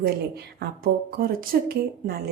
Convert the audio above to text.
അല്ലേ? അപ്പോൾ കുറച്ചൊക്കെ നല്ല